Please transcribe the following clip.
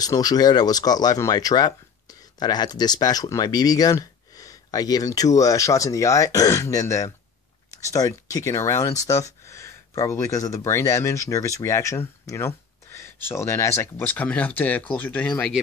Snowshoe hare that was caught live in my trap that I had to dispatch with my BB gun. I gave him two shots in the eye, and then started kicking around and stuff, probably because of the brain damage, nervous reaction, you know. So then as I was coming up to closer to him, I gave